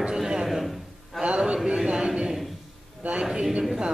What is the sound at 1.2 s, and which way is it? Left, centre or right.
Speech, right.